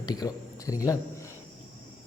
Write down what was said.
கட்டிக்கிறோம். சரிங்களா?